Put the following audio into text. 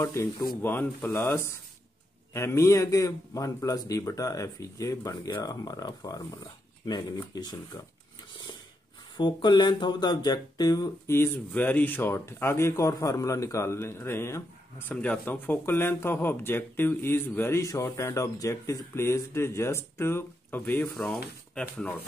Into 1 plus m ही आगे 1 plus D बटा F E, बन गया हमारा फार्मूला मैग्निफिकेशन का। Focal length of the objective is very short. आगे एक और फार्मूला निकाल रहे हैं, समझाता हूं। Focal length of objective is very short and object is placed just away from F naught.